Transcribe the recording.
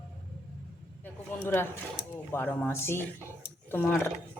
দেখো বন্ধুরা, ও 12 মাসই তোমার।